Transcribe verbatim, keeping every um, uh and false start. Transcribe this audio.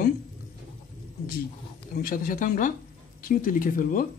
জি, এবং সাথে সাথে আমরা কিউতে লিখে ফেলবো।